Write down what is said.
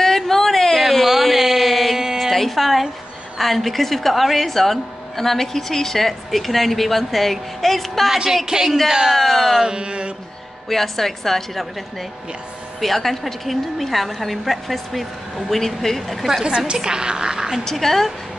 Good morning. Good morning. It's day 5, and because we've got our ears on and our Mickey t-shirts, it can only be one thing. It's Magic Kingdom! We are so excited, aren't we, Bethany? Yes. We are going to Magic Kingdom. We are having breakfast with Winnie the Pooh at Crystal Palace. Breakfast with Tigger. And Tigger.